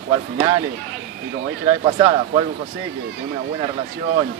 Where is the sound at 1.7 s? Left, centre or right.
Right.